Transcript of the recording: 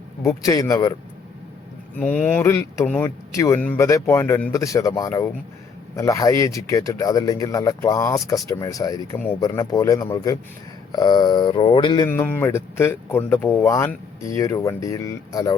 Book ചെയ്യുന്നവർ 100-ൽ 99.9 ശതമാനവും നല്ല ഹൈ എഡ്യൂക്കേറ്റഡ്, അതല്ലെങ്കിൽ നല്ല ക്ലാസ് കസ്റ്റമേഴ്സ് ആയിരിക്കും. ഊബറിനെ പോലെ നമ്മൾക്ക് റോഡിൽ നിന്നും എടുത്ത് കൊണ്ടുപോവാൻ ഈ ഒരു വണ്ടിയിൽ അലൗഡ്.